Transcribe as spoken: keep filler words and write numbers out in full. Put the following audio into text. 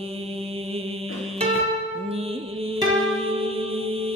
に。